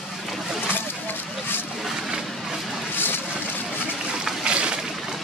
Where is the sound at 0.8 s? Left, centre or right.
Left.